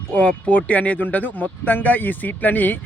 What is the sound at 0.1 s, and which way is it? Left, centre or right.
Speech, centre.